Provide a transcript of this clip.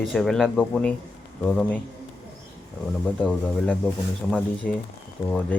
છે વેલનાથ બાપુની. તો તમે તમને બતાવું તો આ વેલનાથ બાપુની સમાધિ છે. તો જય.